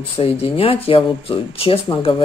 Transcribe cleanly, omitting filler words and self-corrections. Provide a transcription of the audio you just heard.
Соединять. Я вот, честно говоря,